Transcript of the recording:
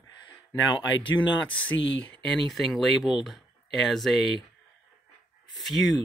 Now, I do not see anything labeled as a fuse.